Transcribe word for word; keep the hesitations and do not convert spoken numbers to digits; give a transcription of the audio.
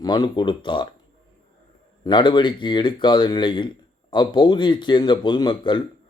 மனு கொடுத்தார். நடவடிக்கை எடுக்காத நிலையில் அப்பகுதியைச் சேர்ந்த பொதுமக்கள்.